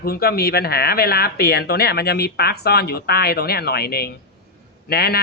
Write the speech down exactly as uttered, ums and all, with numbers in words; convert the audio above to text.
คุณก็มีปัญหาเวลาเปลี่ยนตรงเนี้ยมันจะมีปลั๊กซ่อนอยู่ใต้ตรงเนี้ยหน่อยหนึ่ง แนะนำ